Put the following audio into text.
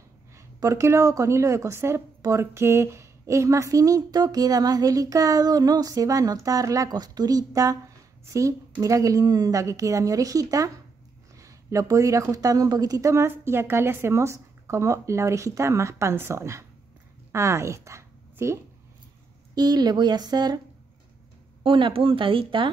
¿Por qué lo hago con hilo de coser? Porque es más finito, queda más delicado, no se va a notar la costurita, ¿sí? Mirá qué linda que queda mi orejita. Lo puedo ir ajustando un poquitito más y acá le hacemos como la orejita más panzona. Ahí está, ¿sí? Y le voy a hacer una puntadita.